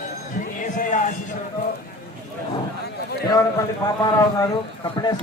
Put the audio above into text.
శ్రీ యేసయ్య ఆశీస్సులతో దేవరపల్లి పాపారావు గారు, కపిలేశ్వర.